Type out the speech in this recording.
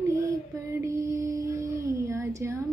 पड़ी। आजा।